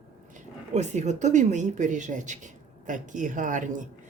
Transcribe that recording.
Ось і готові мої пиріжечки. Такі гарні.